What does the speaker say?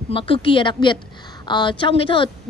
Mà cực kỳ là đặc biệt. Trong cái thời